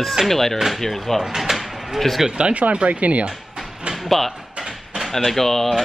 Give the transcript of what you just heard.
A simulator over here as well, which is good. Don't try and break in here. And they got